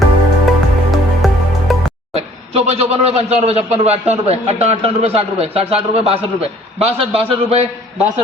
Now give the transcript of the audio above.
54, 54 रुपये, 55 रुपये, 56 रुपये, 58 रुपये, 58, 58 रुपये, 60 रुपये, 60, 60 रुपये, 62 रुपये, 62, 62 रुपये, 62.